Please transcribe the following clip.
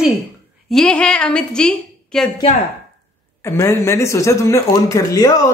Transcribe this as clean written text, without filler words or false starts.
जी ये है अमित जी। क्या क्या मैंने सोचा तुमने ऑन कर लिया और।